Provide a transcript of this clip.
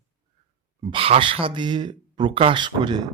ভাষা দিয়ে প্রকাশ করে।